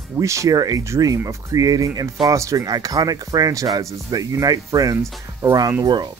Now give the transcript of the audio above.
We share a dream of creating and fostering iconic franchises that unite friends around the world.